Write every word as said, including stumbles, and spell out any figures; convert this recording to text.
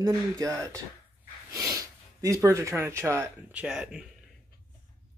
And then we got these birds are trying to chat, chat.